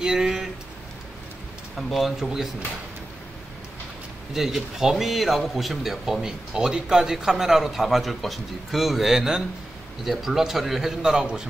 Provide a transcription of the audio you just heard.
1 한번 줘보겠습니다. 이제 이게 범위라고 보시면 돼요. 범위. 어디까지 카메라로 담아줄 것인지. 그 외에는 이제 blur 처리를 해준다라고 보시면.